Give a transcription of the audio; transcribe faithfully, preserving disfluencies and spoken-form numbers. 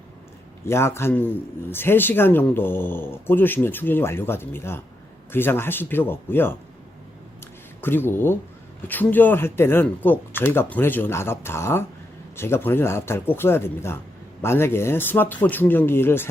약 한 세 시간 정도 꽂으시면 충전이 완료가 됩니다. 그 이상 하실 필요가 없고요. 그리고 충전할 때는 꼭 저희가 보내준 아답터, 저희가 보내준 아답터를 꼭 써야 됩니다. 만약에 스마트폰 충전기를